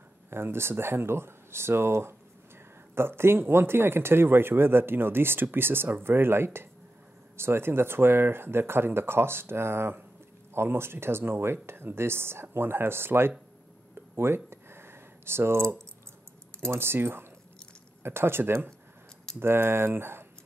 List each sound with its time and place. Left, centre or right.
0.3 s speech: right
14.1 s a sound: right
16.6 s speech: right